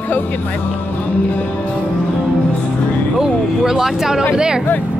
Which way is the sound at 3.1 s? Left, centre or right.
Centre.